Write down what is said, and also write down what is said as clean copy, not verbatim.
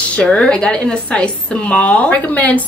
Shirt. I got it in a size small. I recommend